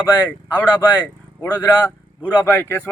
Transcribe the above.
ભાઈ આવડાભાઈ વડોદરા, ભૂરાભાઈ કેશવા.